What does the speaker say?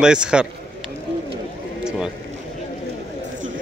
الله يسخر. تبارك.